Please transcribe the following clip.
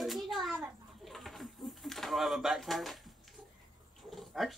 You don't have a backpack. I don't have a backpack. Actually.